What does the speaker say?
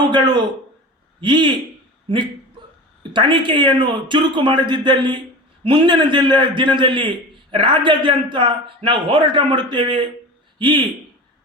ತಾವುಗಳು ಈ ತನಿಖೆಯನ್ನು ಚುರುಕು ಮಾಡದಿದ್ದಲ್ಲಿ ಮುಂದಿನ ದಿನದಲ್ಲಿ ರಾಜ್ಯಾದ್ಯಂತ ನಾವು ಹೋರಾಟ ಮಾಡುತ್ತೇವೆ. ಈ.